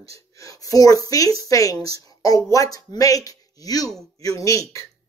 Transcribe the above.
For these things are what make you unique.